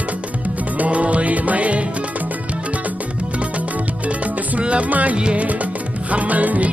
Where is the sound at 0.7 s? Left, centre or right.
Right.